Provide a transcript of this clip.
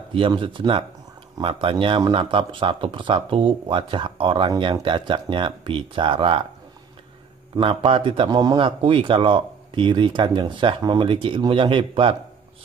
Diam sejenak, matanya menatap satu persatu wajah orang yang diajaknya bicara. Kenapa tidak mau mengakui kalau diri Kanjeng Syekh memiliki ilmu yang hebat?